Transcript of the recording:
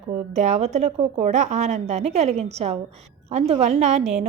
దేవతలకు కూడా ఆనందాన్ని కలిగించావు. అందువలన నేను